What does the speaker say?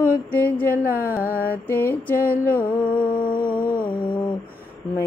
जलाते चलो।